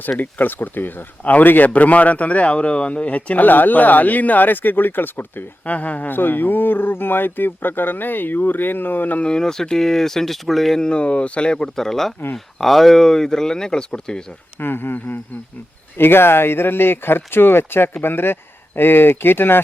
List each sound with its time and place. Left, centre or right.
0.2 s speech: left
1.2 s speech: left
1.5 s a man's voice: left
1.7 s a man's voice: left
5.6 s speech: left
6.1 s speech: left
9.2 s speech: centre
10.8 s speech: left
11.8 s speech: centre
14.6 s speech: left
14.9 s speech: left
16.0 s speech: left